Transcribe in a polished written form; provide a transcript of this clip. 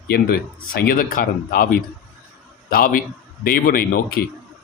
என்று சங்கீதக்காரன் தாவீது தேவனை நோக்கி.